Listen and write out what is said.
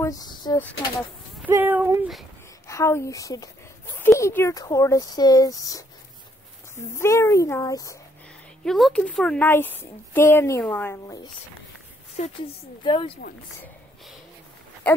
Was just gonna film how you should feed your tortoises. It's very nice. You're looking for nice dandelion leaves, such as those ones. And